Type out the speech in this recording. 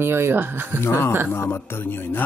匂いが。なあ、甘ったる匂いな。